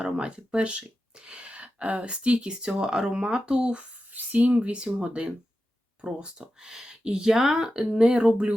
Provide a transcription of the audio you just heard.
Ароматі. Перший. Стійкість цього аромату в 7-8 годин. Просто. І я не роблю.